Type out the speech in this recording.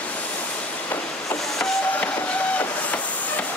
(no speech)